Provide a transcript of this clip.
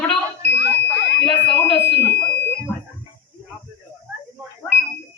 ఇలా సౌండ్ వస్తుంది.